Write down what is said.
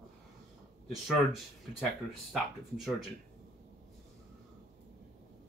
The surge protector stopped it from surging.